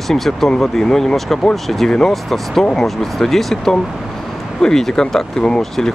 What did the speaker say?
80 тонн воды, но немножко больше, 90, 100, может быть 110 тонн. Вы видите контакты, вы можете легко.